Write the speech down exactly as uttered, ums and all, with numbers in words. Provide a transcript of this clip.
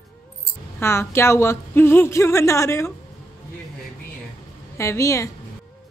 हाँ क्या हुआ, मुंह क्यों बना रहे हो? ये हैवी है। हैवी है।